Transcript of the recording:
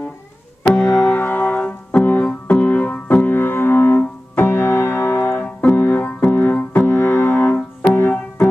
(no speech)